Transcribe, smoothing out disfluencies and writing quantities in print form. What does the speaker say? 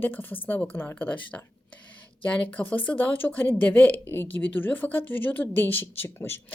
De kafasına bakın arkadaşlar. Yani kafası daha çok hani deve gibi duruyor fakat vücudu değişik çıkmış.